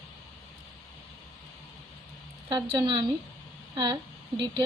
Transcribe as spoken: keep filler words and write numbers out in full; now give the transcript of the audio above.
তার জন্য আমি আর ডিটেল।